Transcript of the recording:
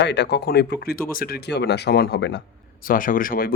এটা কখনোই প্রকৃত উপসেটের কি হবে না, সমান হবে না। সো আশা করি সবাই।